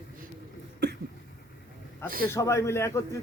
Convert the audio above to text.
আজকে সবাই মিলে একত্রিত।